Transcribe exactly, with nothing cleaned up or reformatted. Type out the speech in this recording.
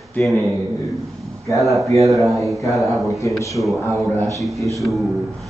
Tiene cada piedra y cada árbol tiene su aura, así tiene su.